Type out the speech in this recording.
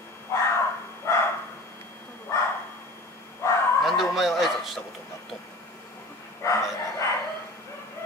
なんでお前は挨拶したことになっとんの？お前なら。